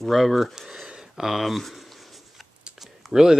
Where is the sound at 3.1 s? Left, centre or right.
Centre.